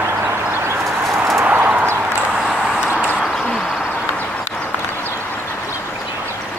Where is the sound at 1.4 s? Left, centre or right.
Right.